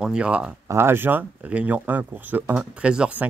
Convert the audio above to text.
On ira à Agen, Réunion 1, course 1, 13h50.